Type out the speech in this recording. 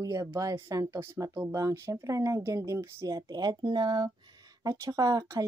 Kuya Val Santos Matubang. Siyempre, nandyan din po si Ate Edna at saka.